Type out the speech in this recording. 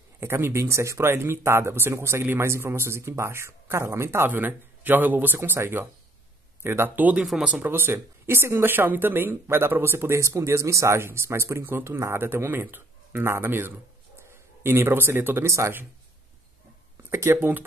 É que a Mi Band 7 Pro é limitada, você não consegue ler mais informações aqui embaixo. Cara, lamentável, né? Já o Hello você consegue, ó. Ele dá toda a informação pra você. E segundo a Xiaomi também, vai dar pra você poder responder as mensagens, mas por enquanto nada até o momento. Nada mesmo. E nem pra você ler toda a mensagem. Aqui é ponto.